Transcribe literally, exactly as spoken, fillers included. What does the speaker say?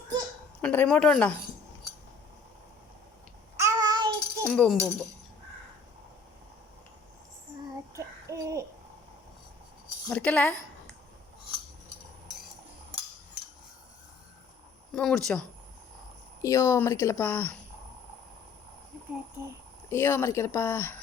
ഉണ്ട്, റിമോട്ട് ഉണ്ടോ? ഉമ്പ് ഉമ്പ് ഉമ്പ്. മറിക്കല്ലേ? മോൻ കുടിച്ചോ? അയ്യോ, മറിക്കല്ലപ്പാ. അയ്യോ, മറിക്കല്ലപ്പാ.